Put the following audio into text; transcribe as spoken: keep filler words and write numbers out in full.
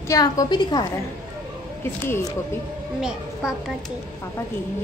क्या कॉपी दिखा रहा है? किसकी है ये कॉपी? मैं पापा की। पापा की।